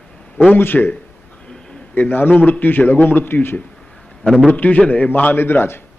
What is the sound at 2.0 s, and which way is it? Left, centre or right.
Speech, left.